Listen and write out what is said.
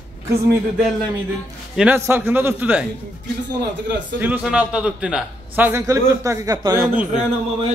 Qizmaydi, dellamaydi. Yine salqinda turibdi deng. Plus 16 gradusda. Plus 16'da turibdi yine. Salqin qilib turibdi haqiqatdan buz. Ra'no.